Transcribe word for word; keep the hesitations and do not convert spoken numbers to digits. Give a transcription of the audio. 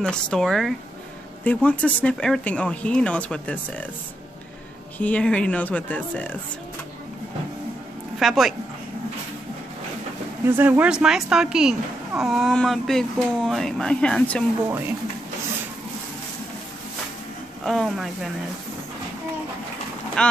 The store, they want to sniff everything. Oh, he knows what this is. He already knows what this is. Fat boy. He's like, where's my stocking? Oh, my big boy, my handsome boy. Oh my goodness.